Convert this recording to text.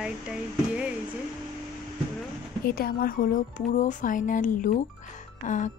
Light tight দিয়ে এই যে পুরো। এটা আমার হলো পুরো ফাইনাল লুক।